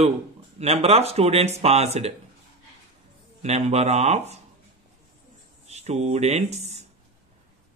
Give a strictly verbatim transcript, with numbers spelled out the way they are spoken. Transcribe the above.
Number of students passed, number of students.